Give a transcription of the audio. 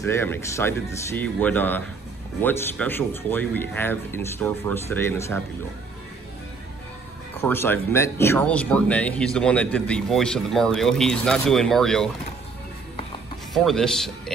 Today I'm excited to see what special toy we have in store for us today in this Happy Meal. Of course, I've met Charles Martinet. He's the one that did the voice of the Mario. He's not doing Mario for this.